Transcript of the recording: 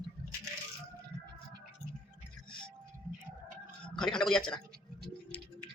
খালি ঠান্ডা বোঝা যাচ্ছে না।